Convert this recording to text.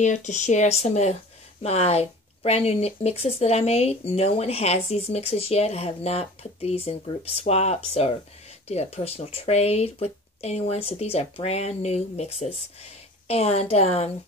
Here to share some of my brand new mixes that I made. No one has these mixes yet. I have not put these in group swaps or did a personal trade with anyone. So these are brand new mixes. And